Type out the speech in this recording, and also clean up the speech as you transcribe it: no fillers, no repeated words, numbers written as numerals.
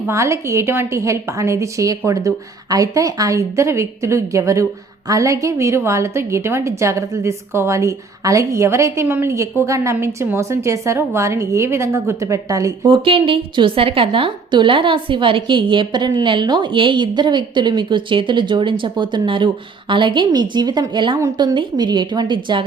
వాళ్ళకి ఎటువంటి హెల్ప్ అనేది చేయకూడదు. అయితే ఆ ఇద్దరు వ్యక్తులు ఎవరు, అలాగే వీరు వాళ్ళతో ఎటువంటి జాగ్రత్తలు తీసుకోవాలి, అలాగే ఎవరైతే మిమ్మల్ని ఎక్కువగా నమ్మించి మోసం చేశారో వారిని ఏ విధంగా గుర్తుపెట్టాలి. ఓకే అండి, చూసారు కదా తులారాశి వారికి ఏప్రిల్ నెలలో ఏ ఇద్దరు వ్యక్తులు మీకు చేతులు జోడించబోతున్నారు, అలాగే మీ జీవితం ఎలా ఉంటుంది, మీరు ఎటువంటి జాగ్రత్త.